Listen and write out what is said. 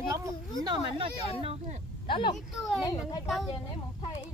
Nó mà nó cho nó. Đó là nếu mà thay.